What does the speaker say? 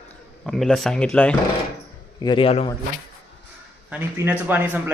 मम्मीला सांगितलं आहे, घरी आलो म्हटलं. आणि पिण्याचं पाणी संपलं.